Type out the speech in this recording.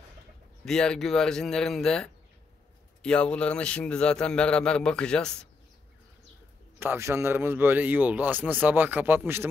Diğer güvercinlerin de yavrularına şimdi zaten beraber bakacağız. Tavşanlarımız böyle iyi oldu. Aslında sabah kapatmıştım.